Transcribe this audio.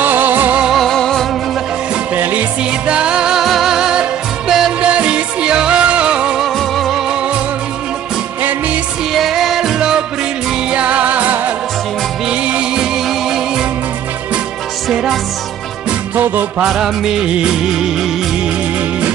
Felicidad, bendición, en mi cielo brillar sin fin. Serás todo para mí.